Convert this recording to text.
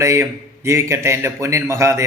ജീവിക്കട്ടെ എന്റെ പൊന്നിൻ മഹാദേവ.